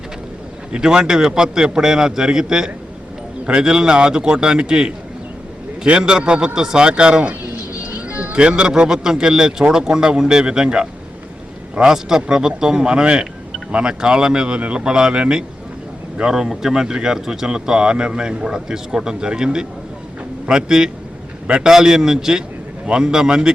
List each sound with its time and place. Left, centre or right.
0.7 s a man's voice: centre
7.9 s music: right
8.9 s a man's voice: centre